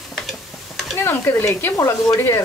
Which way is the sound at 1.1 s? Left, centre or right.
Left.